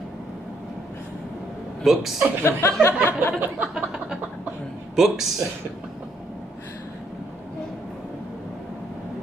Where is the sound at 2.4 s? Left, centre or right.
Left.